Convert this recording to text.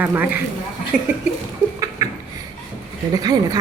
มาค่ะ เดี๋ยวนะคะเดี๋ยวนะคะ